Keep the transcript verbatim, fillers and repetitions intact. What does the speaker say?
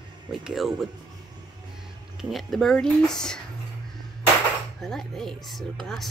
We go with looking at the birdies. I like these little glass.